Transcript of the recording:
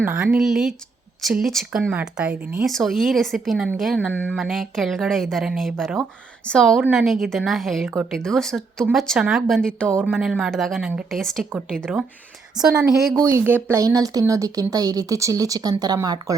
ನಾನಿಲ್ಲಿ chilli chicken ಮಾಡ್ತಾಯಿದ್ದೀನಿ. So ಈ ರೆಸಿಪಿ ನನಗೆ ನನ್ನ ಮನೆ ಕೆಳಗಡೆ ಇದ್ದಾರೆ ನೇಬರು, ಸೊ ಅವ್ರು ನನಗೆ ಇದನ್ನು ಹೇಳ್ಕೊಟ್ಟಿದ್ದು. ಸೊ ತುಂಬ ಚೆನ್ನಾಗಿ ಬಂದಿತ್ತು. ಅವ್ರ ಮನೇಲಿ ಮಾಡಿದಾಗ ನನಗೆ ಟೇಸ್ಟಿಗೆ ಕೊಟ್ಟಿದ್ದರು. ಸೊ ನಾನು ಹೇಗೂ ಹೀಗೆ ಪ್ಲೈನಲ್ಲಿ ತಿನ್ನೋದಕ್ಕಿಂತ ಈ ರೀತಿ ಚಿಲ್ಲಿ ಚಿಕನ್ ಥರ ಮಾಡ್ಕೊಳ್ಳೋಣ.